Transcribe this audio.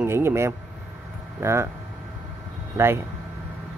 Nhuyễn giùm em. Đó. Đây.